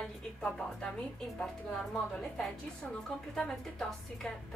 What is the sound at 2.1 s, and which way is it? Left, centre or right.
A woman's voice, centre.